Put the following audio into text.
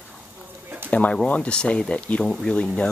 Am I wrong to say that you don't really know?